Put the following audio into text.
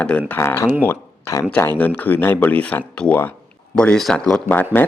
เดินทางทั้งหมดแถมจ่ายเงินคืนให้บริษัททัวร์บริษัทรถบัสแม้